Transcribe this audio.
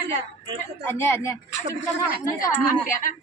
Ane, ane.